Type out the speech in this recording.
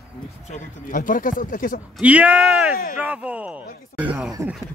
Z przodu ten Ale parka są takie są. Jest! Brawo!